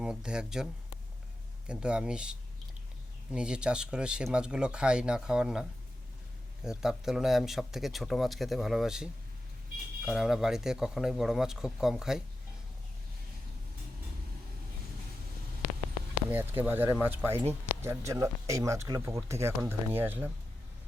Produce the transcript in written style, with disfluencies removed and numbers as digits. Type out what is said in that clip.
মধ্যে একজন। কিন্তু আমি নিজে চাষ করে সে মাছগুলো খাই, না খাওয়ার না, কিন্তু তার তুলনায় আমি সবথেকে ছোটো মাছ খেতে ভালোবাসি, কারণ আমরা বাড়িতে কখনোই বড় মাছ খুব কম খাই। আমি আজকে বাজারে মাছ পাইনি, যার জন্য এই মাছগুলো পুকুর থেকে এখন ধরে নিয়ে আসলাম।